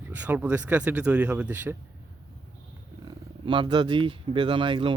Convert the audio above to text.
স্বল্প স্ক্যাসিটি তৈরি হবে দেশে। মাদ্রাজি, বেদানা এগুলো।